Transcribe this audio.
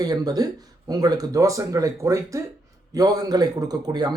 என்பது உங்களுக்கு தோஷங்களை குறைத்து யோகங்களை கொடுக்கக்கூடிய.